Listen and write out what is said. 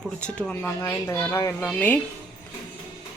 பிடிச்சிட்டு வந்தாங்க இந்த இறா எல்லாமே.